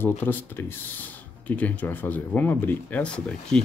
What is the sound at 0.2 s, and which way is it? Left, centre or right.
Speech, centre.